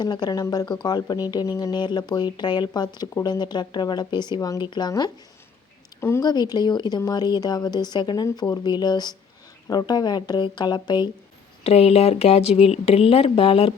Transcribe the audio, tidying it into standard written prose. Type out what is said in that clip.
இருக்கிற நம்பருக்கு கால் பண்ணிவிட்டு நீங்கள் நேரில் போய் ட்ரையல் பார்த்துட்டு கூட இந்த டிராக்டரை விலை பேசி வாங்கிக்கலாங்க. உங்கள் வீட்லேயும் இது மாதிரி ஏதாவது second hand four wheelers, rotavator, கலப்பை, trailer, cage wheel, driller, baler.